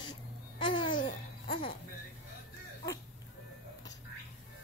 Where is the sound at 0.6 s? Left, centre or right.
Centre.